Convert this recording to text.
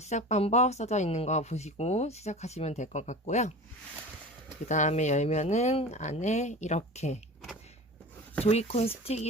시작 방법 써져 있는 거 보시고 시작하시면 될 것 같고요. 그 다음에 열면은 안에 이렇게 조이콘 스틱이.